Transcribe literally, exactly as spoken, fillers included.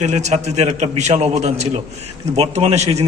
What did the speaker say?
ছাত্রীদের একটা বিশাল অবদান ছিল, কিন্তু বর্তমানে সেই জিনিস।